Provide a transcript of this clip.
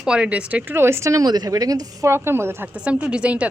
পরের ড্রেসটা একটু ওয়েস্টার্নের মধ্যে থাকবে, এটা কিন্তু ফ্রকের মধ্যে থাকতেছে। আমি একটু ডিজাইনটা।